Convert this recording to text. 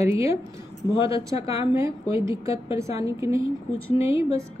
करिए, बहुत अच्छा काम है, कोई दिक्कत परेशानी की नहीं, कुछ नहीं, बस।